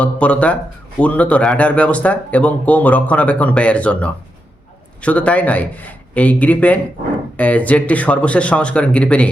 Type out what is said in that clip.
তৎপরতা, উন্নত রাডার ব্যবস্থা এবং কম রক্ষণাবেক্ষণ ব্যয়ের জন্য। শুধু তাই নয়, এই গ্রিপেন জেটটি সর্বশেষ সংস্করণ গ্রিপেনই।